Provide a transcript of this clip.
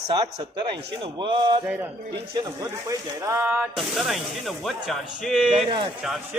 60, 70, 80, 90, 390 रुपये जयराज. 70, 80, 90, 400, 400.